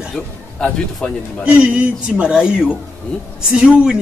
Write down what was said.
Hatui tufanye nini mara? Hii nchi mara hiyo siyui.